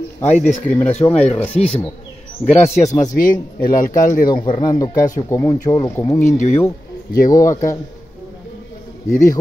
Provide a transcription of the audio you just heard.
Hay discriminación, hay racismo. Gracias más bien, el alcalde don Fernando Casio, como un cholo, como un indio yo, llegó acá y dijo: